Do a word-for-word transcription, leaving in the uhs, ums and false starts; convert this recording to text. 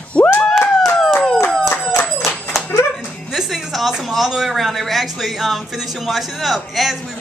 Woo! And this thing is awesome all the way around. They were actually um, finishing washing it up as we